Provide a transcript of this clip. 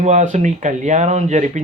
శ్రీనివాసుని కళ్యాణం.